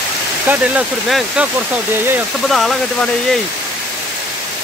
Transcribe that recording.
کا ڈیلا سر میں کا کرسا دے یہ سب دا حالاں گٹوانے یہ۔